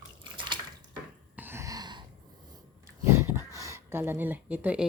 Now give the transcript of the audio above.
Kala nila, ito.